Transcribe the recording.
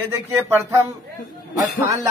ये देखिए प्रथम स्थान।